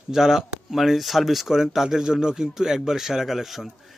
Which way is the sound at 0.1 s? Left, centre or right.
Centre.